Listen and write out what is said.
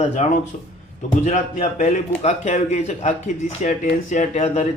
જાણો છો. તો ગુજરાતની આ પહેલી બુક આખી આવી ગઈ છે, આખી જીસીઈઆરટી, એનસીઈઆરટી આધારિત.